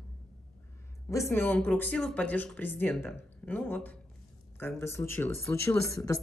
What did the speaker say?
Высмеял он круг силы в поддержку президента. Ну вот, как бы случилось. Случилось.